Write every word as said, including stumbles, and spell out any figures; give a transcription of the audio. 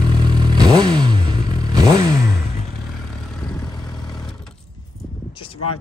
Just arrived.